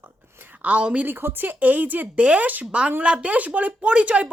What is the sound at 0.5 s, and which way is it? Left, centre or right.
Speech, right.